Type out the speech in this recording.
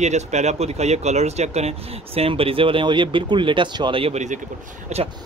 है, जैसे पहले आपको दिखाई है। कलर्स चेक करें, सेम बरीज़े वाले हैं और ये बिल्कुल लेटेस्ट शॉल है ये बरीज़े के ऊपर। अच्छा।